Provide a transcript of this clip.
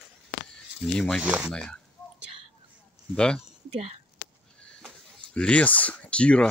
Неимоверная. Да? Да. Лес Кира.